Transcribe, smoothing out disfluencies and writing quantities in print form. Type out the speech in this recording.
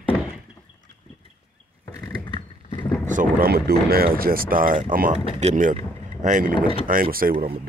So what I'm gonna do now is just start, I'm gonna get me a, I ain't gonna say what I'm gonna do.